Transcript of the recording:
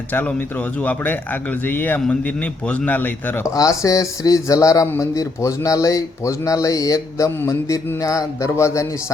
ચાલો મિત્રો, હજુ આપણે આગળ જઈએ આ મંદિરની ભોજનાલય તરફ. આ છે શ્રી જલારામ મંદિર ભોજનાલય. ભોજનાલય એકદમ મંદિરના દરવાજાની